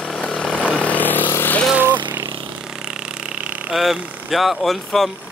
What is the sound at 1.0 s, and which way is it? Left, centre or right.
Vehicle, left.